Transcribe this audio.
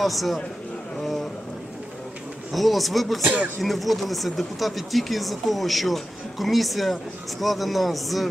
Голос виборця і не вводилися депутати тільки з-за того, що комісія складена з